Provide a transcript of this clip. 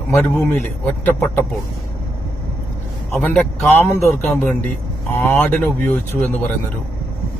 മരുഭൂമിയിൽ ഒറ്റപ്പെട്ടപ്പോൾ അവന്റെ കാമം തീർക്കാൻ വേണ്ടി ആടിനെ ഉപയോഗിച്ചു എന്ന് പറയുന്നൊരു